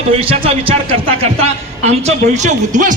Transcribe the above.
भविष्याचा विचार करता करता आमचं भविष्य उद्ध्वस्त.